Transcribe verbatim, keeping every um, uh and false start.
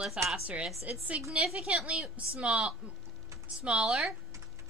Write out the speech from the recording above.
Lethocerus. It's significantly small, smaller.